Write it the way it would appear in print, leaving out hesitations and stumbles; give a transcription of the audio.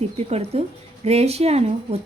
తిప్పికొడుతూ గ్రేషియాను.